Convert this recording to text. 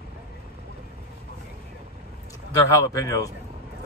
They're jalapenos.